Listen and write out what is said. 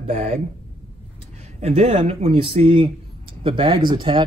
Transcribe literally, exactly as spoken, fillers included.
Bag. And then when you see the bag is attached